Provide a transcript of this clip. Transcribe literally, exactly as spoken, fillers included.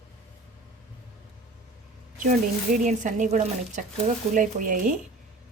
చూడండి, ఇంగ్రీడియంట్స్ అన్నీ కూడా మనకి చక్కగా కూల్ అయిపోయాయి.